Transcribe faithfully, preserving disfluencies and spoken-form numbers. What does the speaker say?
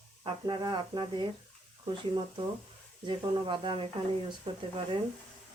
আপনারা আপনাদের খুশি মতো যে কোনো বাদাম এখানে ইউজ করতে পারেন।